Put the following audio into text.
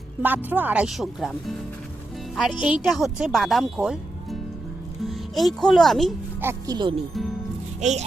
মাত্র 250 গ্রাম। আর এইটা হচ্ছে বাদাম খোল, এই খোলও আমি 1 কিলো নিই। এই